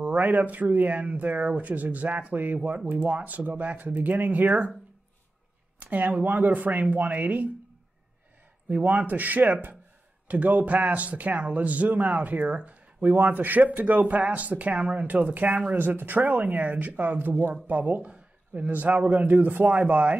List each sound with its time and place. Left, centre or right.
0.0 s speech: right
5.8 s speech: right
8.6 s speech: right
13.0 s speech: right
18.0 s a sound: right
18.7 s speech: right
19.6 s speech: right